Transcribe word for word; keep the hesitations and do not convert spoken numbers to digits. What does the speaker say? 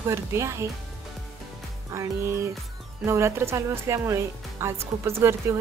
गर्दी आहे आणि नवरात्र चालू असल्यामुळे आज खूपच गर्दी होती.